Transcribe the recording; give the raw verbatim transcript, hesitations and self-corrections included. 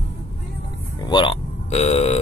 Voilà. Euh,